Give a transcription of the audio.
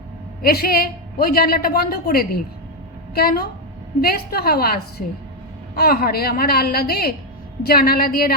এসে ওই জানলাটা বন্ধ করে দিক। কেন? বেশ তো হাওয়া আসছে। আহারে আমার আহ্লাদে, জানালা দিয়ে।